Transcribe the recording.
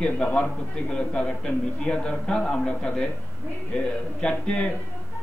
ব্যবহার করতে গেলে তার একটা মিডিয়া দরকার। আমরা তাহলে চারটে।